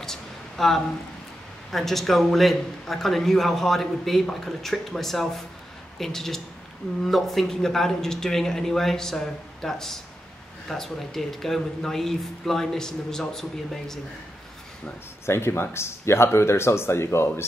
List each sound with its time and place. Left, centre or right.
0.0 s a sound: centre
1.7 s a man's voice: centre
15.2 s speech: left